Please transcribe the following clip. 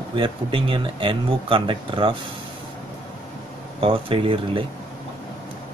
We are putting an NO conductor of power failure relay.